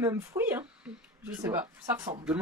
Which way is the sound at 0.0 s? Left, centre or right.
Centre.